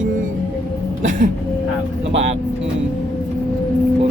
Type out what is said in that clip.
ครับ ลำบาก